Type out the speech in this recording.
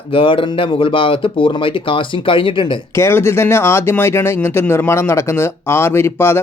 ഗേഡറിന്റെ മുകൾ ഭാഗത്ത് പൂർണ്ണമായിട്ട് കാസ്റ്റിംഗ് കഴിഞ്ഞിട്ടുണ്ട്. കേരളത്തിൽ തന്നെ ആദ്യമായിട്ടാണ് ഇങ്ങനത്തെ ഒരു നിർമ്മാണം നടക്കുന്നത്. 6 വരിപ്പാത.